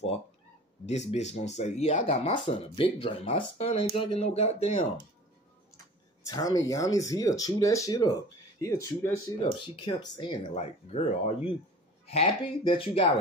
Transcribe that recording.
Fuck. This bitch gonna say, yeah, I got my son a big drink. My son ain't drinking no goddamn Tommy Yammies. He'll chew that shit up. He'll chew that shit up. She kept saying it like, girl, are you happy that you got a